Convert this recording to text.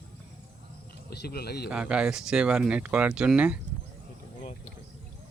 কাকা এসছে এবার নেট করার জন্যে।